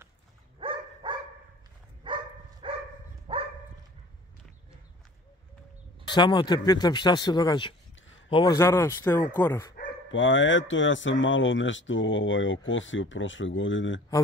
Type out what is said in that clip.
Samo te pitam šta se događa. Ovo zaraste u korov. Pa eto, ja sam malo nešto okosio prošle godine. A